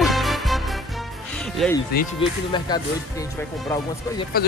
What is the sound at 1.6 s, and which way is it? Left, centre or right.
Speech, centre.